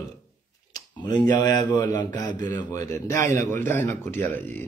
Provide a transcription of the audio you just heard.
Muluŋ jawoyaa be wo la, n ka a bee le fo i ye de. Nte a ɲina ko, nte a ɲina kutiyaa la.